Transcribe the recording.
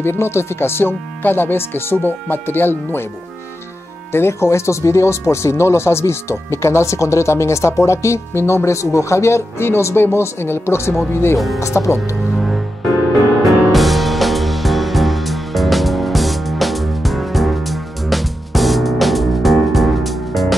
Notificación cada vez que subo material nuevo. Te dejo estos videos por si no los has visto. Mi canal secundario también está por aquí. Mi nombre es Hugo Javier y nos vemos en el próximo video. Hasta pronto.